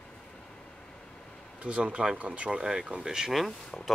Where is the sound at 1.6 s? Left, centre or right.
Right; by 3.5 s centre.